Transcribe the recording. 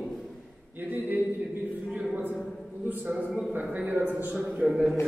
7 ile ilgili bir figür motif bulursanız mutlaka yaratılışa bir gönderme.